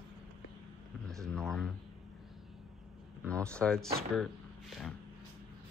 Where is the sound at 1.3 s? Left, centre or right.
Centre.